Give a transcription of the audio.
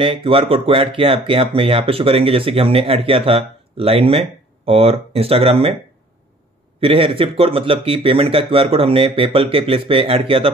QR code को add किया है आपके ऐप में, यहाँ पे शो करेंगे, जैसे कि हमने ऐड किया था लाइन में और इंस्टाग्राम में। फिर है रिसिप्ट कोड, मतलब कि पेमेंट का QR code हमने पेपल के प्लेस पे ऐड किया था।